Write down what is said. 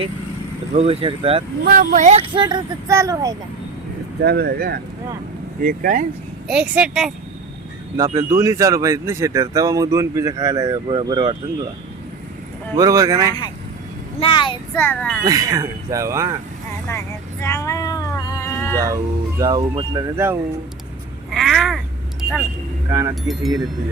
तर बघू शकतात. मग एक शटर तर चालू आहे ना. चालू आहे का? हा. हे काय? एक शटर. आपल्याला दोन्ही चालू पाहिजेत ना शटर, तेव्हा मग दोन पिझ्झा खायला बरं वाटतं ना तुला, बरोबर का नाही? नाही, चला. जाऊ हा. नाही, चला. जाऊ जाऊ म्हटलं ना, जाऊ. हा, चला. कानात केस गेले तुझ्या.